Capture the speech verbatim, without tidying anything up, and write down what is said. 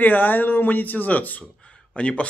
Реальную монетизацию, а не по